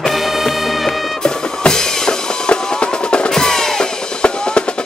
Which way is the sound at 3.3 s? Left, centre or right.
Centre.